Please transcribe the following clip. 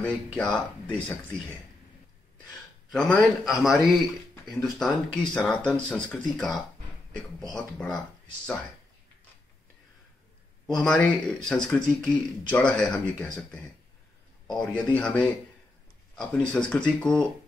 हमें क्या दे सकती है। रामायण हमारे हिंदुस्तान की सनातन संस्कृति का एक बहुत बड़ा हिस्सा है। वो हमारी संस्कृति की जड़ है, हम ये कह सकते हैं। और यदि हमें अपनी संस्कृति को